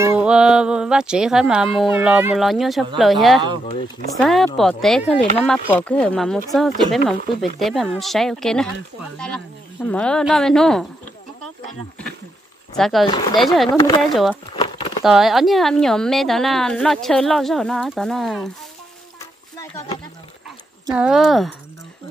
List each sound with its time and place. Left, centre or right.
0.0 s a woman's voice: centre
3.6 s speech: centre
4.2 s a woman's voice: centre
9.8 s a woman's voice: centre
12.7 s a woman's voice: centre
13.0 s speech: centre
13.4 s a woman's voice: centre
13.7 s speech: centre
14.1 s a woman's voice: centre
14.5 s a sound: centre
15.0 s a woman's voice: centre
20.9 s a woman's voice: centre